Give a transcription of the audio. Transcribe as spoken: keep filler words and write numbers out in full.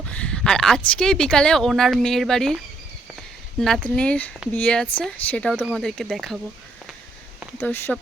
আর আজকেই বিকালে ওনার মেয়ের বাড়ির নাতনির বিয়ে আছে, সেটাও তোমাদেরকে দেখাবো। তো সব।